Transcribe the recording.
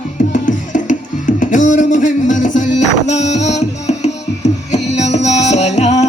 നൂർ മുഹമ്മദ് സല്ലല്ലാഹു ഇല്ലല്ലാഹ്.